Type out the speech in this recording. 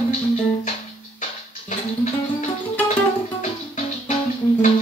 (no speech)